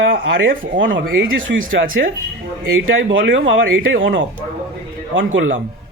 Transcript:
RF on হবে। এই যে সুইচটা আছে এইটাই ভলিউম, আবার এইটাই on of. On করলাম।